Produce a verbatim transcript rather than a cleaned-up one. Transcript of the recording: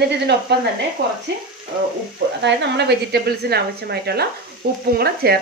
എന്നിട്ട് ഇതിനൊപ്പം തന്നെ കുറച്ച് ഉപ്പ്, അതായത് നമ്മുടെ വെജിറ്റബിൾസിന് ആവശ്യമായിട്ടുള്ള ഉപ്പും കൂടെ ചേർത്ത്.